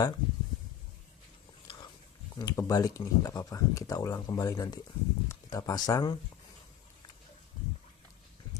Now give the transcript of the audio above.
Kebalik nih, nggak apa-apa, kita ulang kembali nanti. Kita pasang.